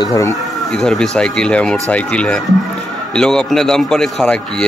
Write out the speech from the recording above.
इधर भी साइकिल है, मोटरसाइकिल है। ये लोग अपने दम पर ही खड़ा किए।